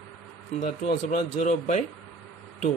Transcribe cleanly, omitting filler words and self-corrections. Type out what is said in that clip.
இந்த 2 once 0 by 2.